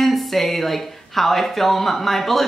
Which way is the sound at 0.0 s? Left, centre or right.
Centre.